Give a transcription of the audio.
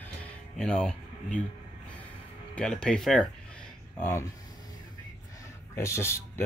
You know, you got to pay fair. That's